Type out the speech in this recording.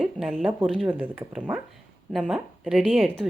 நல்லா பொரிஞ்சு வந்ததுக்கப்புறமா நம்ம ரெடியாக எடுத்து.